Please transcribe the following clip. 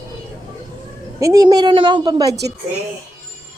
Hindi, mayroon naman akong pang-budget. Te.